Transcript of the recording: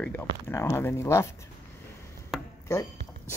There we go. And I don't have any left. Okay.